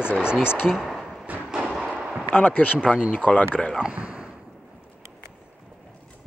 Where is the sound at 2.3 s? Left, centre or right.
Left.